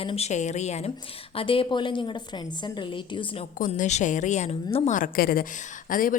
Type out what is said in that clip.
Share ചെയ്യാനും അതേപോലെ നിങ്ങളുടെ ഫ്രണ്ട്സ് ആൻഡ് റിലേറ്റീവ്സിനൊക്കെ ഒന്ന് ഷെയർ ചെയ്യാനൊന്നും മറക്കരുത്. അതേപോലെ.